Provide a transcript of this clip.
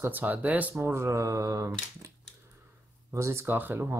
Հասկացա, դե էս մոր վզից կախելու։